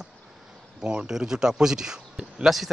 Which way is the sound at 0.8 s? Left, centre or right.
Centre.